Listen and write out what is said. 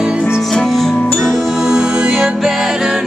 Ooh, you better.